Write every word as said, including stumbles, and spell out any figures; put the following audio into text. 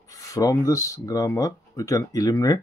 From this grammar we can eliminate.